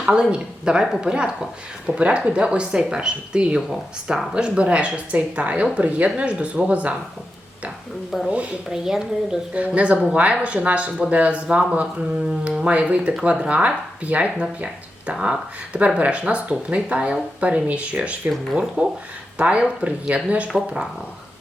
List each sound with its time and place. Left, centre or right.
0.0 s speech: centre
8.7 s speech: centre
9.6 s speech: right